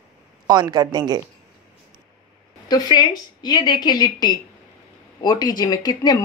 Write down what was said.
On कर देंगे। तो फ्रेंड्स, ये देखिए लिट्टी OTG में कितने।